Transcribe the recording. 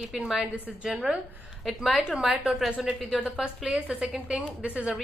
Keep in mind this is general. It might or might not resonate with you at the first place. The second thing, this is a